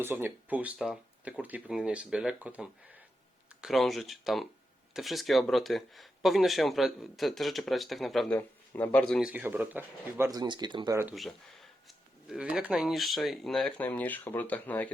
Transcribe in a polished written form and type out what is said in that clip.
Dosłownie pusta. Te kurtki powinny sobie lekko tam krążyć, tam te wszystkie obroty. Powinno się te rzeczy prać tak naprawdę na bardzo niskich obrotach i w bardzo niskiej temperaturze. W jak najniższej i na jak najmniejszych obrotach, na jakie